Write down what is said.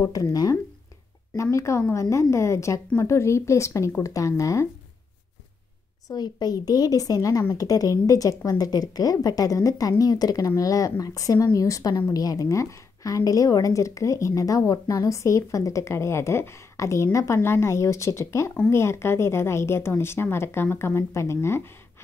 போட்டிருந்தேன். நம்மளுக்கு அவங்க வந்து அந்த ஜக் மட்டும் ரீப்ளேஸ் பண்ணி கொடுத்தாங்க. ஸோ இப்போ இதே டிசைனில் நம்மக்கிட்ட 2 ஜக் வந்துட்டு இருக்குது. பட் அது வந்து தண்ணி ஊற்றுறதுக்கு நம்மளால் மேக்ஸிமம் யூஸ் பண்ண முடியாதுங்க. ஹேண்டிலே உடஞ்சிருக்கு. என்ன தான் ஓட்டினாலும் சேஃப் வந்துட்டு கிடையாது. அது என்ன பண்ணலான்னு நான் யோசிச்சுட்ருக்கேன். உங்கள் யாருக்காவது ஏதாவது ஐடியா தோணுச்சுன்னா மறக்காமல் கமெண்ட் பண்ணுங்கள்.